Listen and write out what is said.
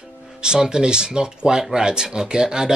Something is not quite right, okay? Either